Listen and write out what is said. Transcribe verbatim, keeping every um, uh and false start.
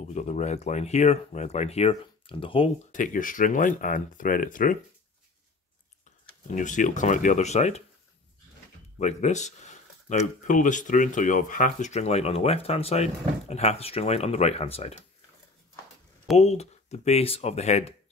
We've got the red line here, red line here, and the hole. Take your string line and thread it through, and you'll see it'll come out the other side like this. Now pull this through until you have half the string line on the left hand side and half the string line on the right hand side. Hold the base of the head.